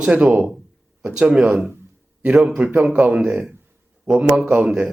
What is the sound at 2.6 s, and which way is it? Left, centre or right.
Speech, right.